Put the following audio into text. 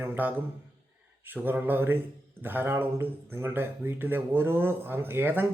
ഉണ്ടാകും. ഷുഗറുള്ളവർ ധാരാളമുണ്ട്. നിങ്ങളുടെ വീട്ടിലെ ഓരോ ഏതെങ്കിലും.